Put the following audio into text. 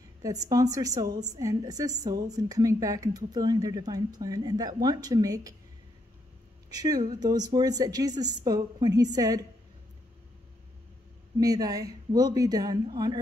that sponsor souls and assist souls in coming back and fulfilling their divine plan, and that want to make true those words that Jesus spoke when he said, "May thy will be done on